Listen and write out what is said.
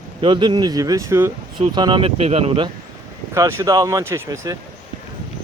Gördüğünüz gibi şu Sultanahmet Meydanı bura. Karşıda Alman Çeşmesi.